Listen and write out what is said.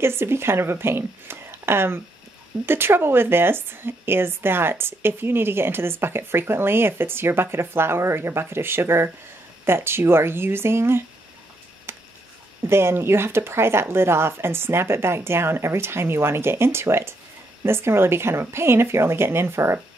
Gets to be kind of a pain. The trouble with this is that if you need to get into this bucket frequently, if it's your bucket of flour or your bucket of sugar that you are using, then you have to pry that lid off and snap it back down every time you want to get into it. And this can really be kind of a pain if you're only getting in for a